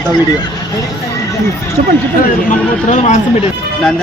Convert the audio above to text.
Video. చెప్పండి చెప్పండి, మాకు తర్వాత ఆన్సర్ పెట్టండి.